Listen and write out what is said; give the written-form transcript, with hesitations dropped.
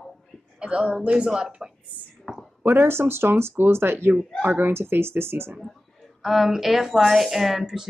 It'll lose a lot of points. What are some strong schools that you are going to face this season? AFY and Precision.